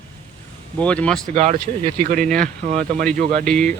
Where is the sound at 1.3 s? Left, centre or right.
Right.